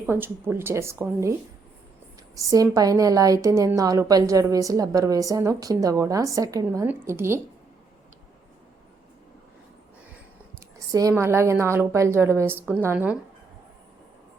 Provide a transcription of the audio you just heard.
కొంచెం పుల్ చేసుకోండి. సేమ్ పైన ఎలా అయితే నేను 4 పైలు జడ వేసి రబ్బర్ వేసానో కింద కూడా సెకండ్ వన్ ఇది సేమ్ అలాగే 4 పైలు జడ వేసుకున్నాను.